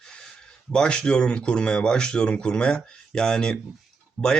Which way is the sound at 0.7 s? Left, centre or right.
Centre.